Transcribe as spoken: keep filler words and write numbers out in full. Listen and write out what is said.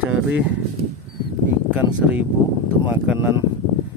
Cari ikan seribu untuk makanan.